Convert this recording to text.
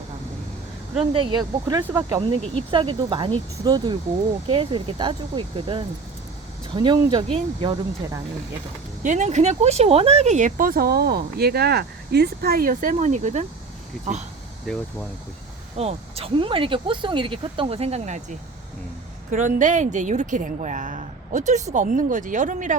그런데 얘 뭐 그럴 수밖에 없는 게 잎사귀도 많이 줄어들고 계속 이렇게 따주고 있거든. 전형적인 여름 제란이 얘도. 얘는 그냥 꽃이 워낙에 예뻐서 얘가 인스파이어 세먼이거든. 그치. 아. 내가 좋아하는 꽃이. 정말 이렇게 꽃송이 이렇게 컸던 거 생각나지. 그런데 이제 이렇게 된 거야. 어쩔 수가 없는 거지. 여름이라고.